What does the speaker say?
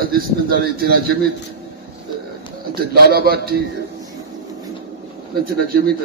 دس نن داڑے تینا جمعیت، انت لال آباد ٹی نن تینا جمعیت۔